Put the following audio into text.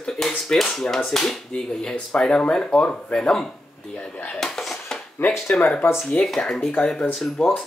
तो एक स्पेस यहाँ से भी दी गई है, स्पाइडरमैन और वेनम दिया गया है। नेक्स्ट है हमारे पास ये कैंडी का ये पेंसिल बॉक्स।